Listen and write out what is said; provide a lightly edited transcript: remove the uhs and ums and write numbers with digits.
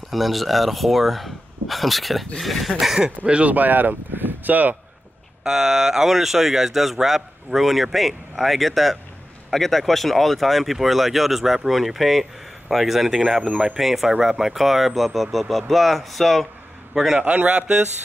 And then just add a whore. I'm just kidding. Visuals by Adam. So, I wanted to show you guys, does wrap ruin your paint? I get that question all the time. People are like, yo, does wrap ruin your paint? Like, is anything gonna happen to my paint if I wrap my car? Blah, blah, blah, blah, blah. So we're gonna unwrap this.